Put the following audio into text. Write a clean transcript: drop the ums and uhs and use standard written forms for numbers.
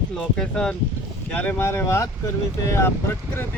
Location. ત્યારે મારે વાત કરવી છે આ પ્રકૃતિ.